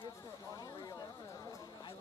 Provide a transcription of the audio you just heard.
Unreal.